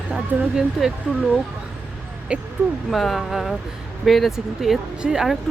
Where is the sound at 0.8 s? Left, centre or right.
Centre.